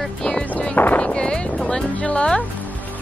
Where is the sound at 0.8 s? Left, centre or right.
Left.